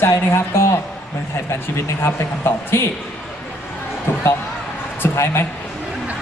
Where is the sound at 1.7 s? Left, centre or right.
Left.